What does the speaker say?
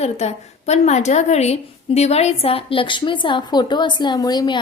करता, पण माझ्या घरी दिवाळीचा लक्ष्मीचा फोटो असल्यामुळे मी.